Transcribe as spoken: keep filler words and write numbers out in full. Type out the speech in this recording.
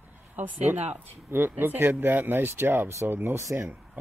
All sand Look, out. Look, look at that nice job. So no sand.